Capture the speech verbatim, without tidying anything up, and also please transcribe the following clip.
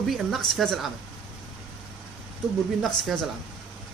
به النقص في هذا العمل، تجبر به النقص في هذا العمل.